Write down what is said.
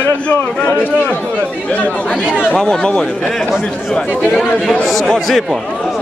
Ma vonë, ma vonë. S'ka xhepa.